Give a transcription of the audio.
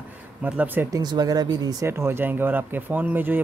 मतलब सेटिंग्स वगैरह भी रीसेट हो जाएंगे और आपके फ़ोन में जो ये